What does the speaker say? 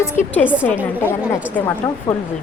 Skip చేసేయండి, అంటే కానీ నచ్చితే మాత్రం ఫుల్.